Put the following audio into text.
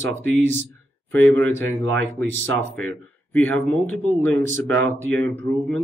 Of these favorite and likely software. We have multiple links about the improvements.